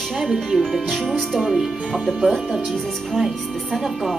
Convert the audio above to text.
Share with you the true story of the birth of Jesus Christ, the Son of God.